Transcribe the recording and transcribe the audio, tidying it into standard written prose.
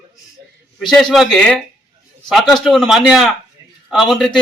ವಿಶೇಷವಾಗಿ ಸಾಕಷ್ಟು ಒಂದು ಮಾನ್ಯ ಒಂದು ರೀತಿ.